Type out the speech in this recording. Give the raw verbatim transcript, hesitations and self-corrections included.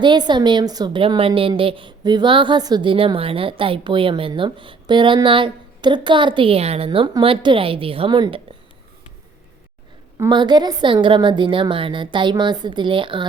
അതേസമയം സുബ്രഹ്മണ്യന്റെ വിവാഹ സുദിനമാണ് തൈപ്പൂയമെന്നും പിറന്നാൾ തൃക്കാർത്തികയാണെന്നും മറ്റൊരു ഐതിഹ്യമുണ്ട്. മകരസംക്രമ ദിനമാണ് തൈമാസത്തിലെ.